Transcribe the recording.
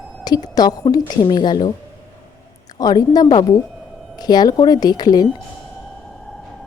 ঠিক তখনই থেমে গেল। অরিন্দমবাবু খেয়াল করে দেখলেন।